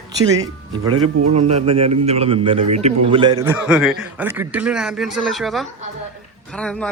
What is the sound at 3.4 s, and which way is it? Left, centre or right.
Speech, centre.